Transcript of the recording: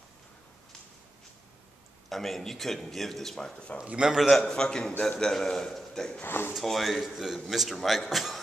I mean, you couldn't give this microphone. You remember that fucking that little toy, the Mr. Microphone?